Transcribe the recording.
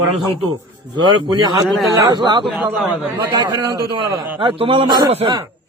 पोरांना सांगतो, जर कोणी हात उचलला मग काय खरं सांगतो तुम्हाला बघा. काय तुम्हाला मार बसेल.